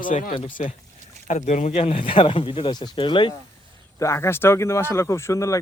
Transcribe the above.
একটা ঢুকছে। আরে ধর্ম কি না, তারা ভিডিওটা শেষ করে লই। তো আকাশটাও কিন্তু মাশাআল্লাহ খুব সুন্দর।